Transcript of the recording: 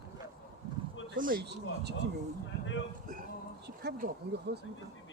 설마 이 직팀이 18분 동안 공격하겠습니까?